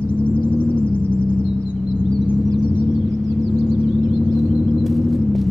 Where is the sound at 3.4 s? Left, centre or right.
Centre.